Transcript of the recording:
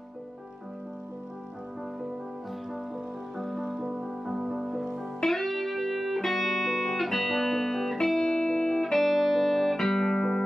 (no speech)